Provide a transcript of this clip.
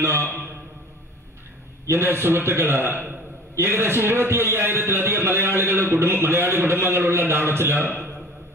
എന്റെ സുഹൃത്തുക്കള്, ഏകദേശം 25,000-ലധികം മലയാളി കുടുംബങ്ങളുള്ള ഡാളസില്.